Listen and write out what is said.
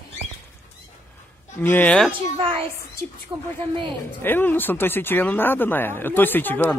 É. Incentivar esse tipo de comportamento. Eu não tô incentivando nada, Nayara. Eu tô incentivando?